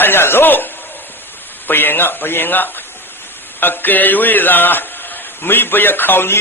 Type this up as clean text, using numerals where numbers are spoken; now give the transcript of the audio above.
ကြစို့။ ဘုရင်က အကယ်၍သာ မိဖုရားခေါင်ကြီ